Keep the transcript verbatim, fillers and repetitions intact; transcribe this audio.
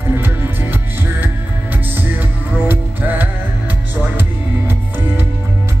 And a dirty t-shirt, a silver roll tie, so I gave him a few.